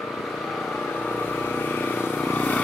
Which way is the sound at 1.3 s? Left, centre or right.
Left.